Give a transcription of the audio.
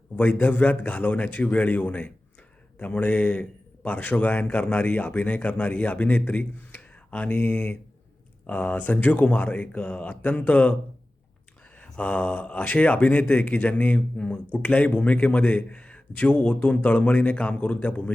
वैधव्यात घालवण्याची वेळ येऊ नये. त्यामुळे पार्श्वगायन करणारी, अभिनय करणारी ही अभिनेत्री आणि संजीव कुमार एक अत्यंत असे अभिनेते की ज्यांनी कुठल्याही भूमिकेमध्ये जीव ओतून तळमळीने काम करून त्या भूमिकेत.